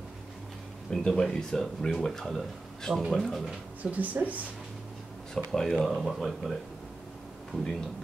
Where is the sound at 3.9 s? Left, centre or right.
Right.